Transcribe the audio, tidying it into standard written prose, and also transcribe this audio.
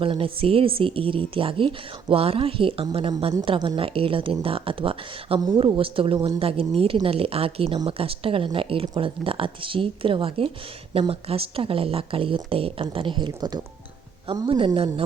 ಸೇರಿಸಿ ಈ ರೀತಿಯಾಗಿ ವಾರಾಹಿ ಅಮ್ಮನ ಮಂತ್ರವನ್ನು ಹೇಳೋದ್ರಿಂದ ಅಥವಾ ಆ ಮೂರು ವಸ್ತುಗಳು ಒಂದಾಗಿ ನೀರಿನಲ್ಲಿ ಹಾಕಿ ನಮ್ಮ ಕಷ್ಟಗಳನ್ನು ಹೇಳ್ಕೊಳ್ಳೋದ್ರಿಂದ ಅತಿ ಶೀಘ್ರವಾಗಿ ನಮ್ಮ ಕಷ್ಟಗಳೆಲ್ಲ ಕಳೆಯುತ್ತೆ ಅಂತಲೇ ಹೇಳ್ಬೋದು. ಅಮ್ಮನನ್ನು.